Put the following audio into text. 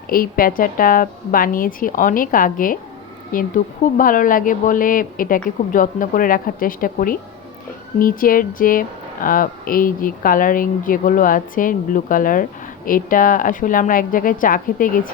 এই প্যাঁচাটা বানিয়েছি অনেক আগে, কিন্তু খুব ভালো লাগে বলে এটাকে খুব যত্ন করে রাখার চেষ্টা করি। নিচের যে এই যে কালারিং যেগুলো আছে ব্লু কালার, এটা আসলে আমরা এক জায়গায় চা খেতে গেছি।